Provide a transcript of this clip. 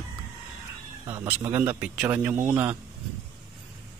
Mas maganda picturean nyo muna.